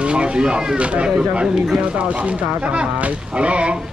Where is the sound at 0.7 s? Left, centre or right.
Right.